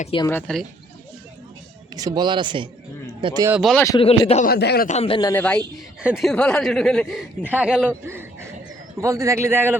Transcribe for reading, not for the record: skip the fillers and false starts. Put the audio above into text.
কি আমরা তারে কিছু বলার আছে না? তুই আবার বলা শুরু করলি তো আবার দেখা গেলো থামবেন না নে ভাই। তুই বলা শুরু করলে দেখা গেল বলতে থাকলে দেখা গেল।